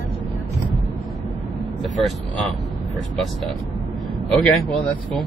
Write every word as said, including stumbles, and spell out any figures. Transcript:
The first, oh, first bus stop. Okay, well, that's cool.